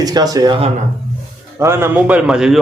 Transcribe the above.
ખાશે. આહાના આહાના મોબાઈલમાં છે જો.